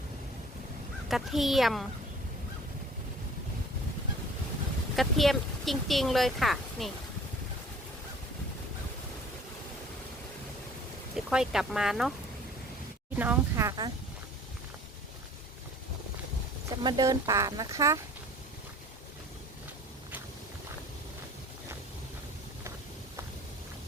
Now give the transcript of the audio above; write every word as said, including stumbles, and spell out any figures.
กระเทียม กระเทียมจริงๆเลยค่ะ นี่ เดี๋ยวค่อยกลับมาเนาะ พี่น้องค่ะ จะมาเดินป่านะคะ